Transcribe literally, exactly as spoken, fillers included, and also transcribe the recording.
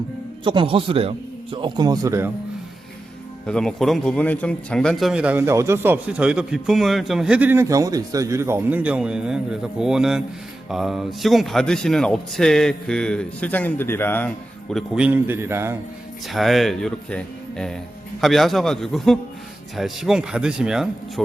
조금 허술해요. 조금 허술해요. 그래서 뭐 그런 부분이 좀 장단점이다. 근데 어쩔 수 없이 저희도 비품을 좀 해드리는 경우도 있어요. 유리가 없는 경우에는. 그래서 그거는 어, 시공 받으시는 업체 그 실장님들이랑 우리 고객님들이랑 잘 이렇게 예, 합의하셔가지고 잘 시공 받으시면 좋을.